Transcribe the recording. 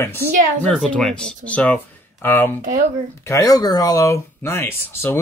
Yeah, Miracle Twins. So, Kyogre. Kyogre Holo. Nice. So